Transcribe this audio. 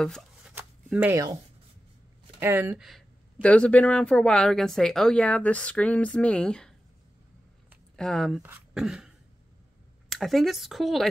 Of male. And those have been around for a while are going to say, oh yeah, this screams me. I think it's cool. I